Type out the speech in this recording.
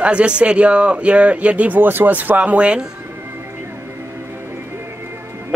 As you said, your divorce was from when?